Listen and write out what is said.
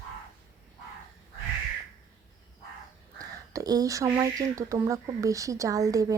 তো এই সময় কিন্তু তোমরা খুব বেশি জাল দেবে।